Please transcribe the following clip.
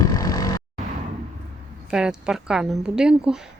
Перед парканом будинку.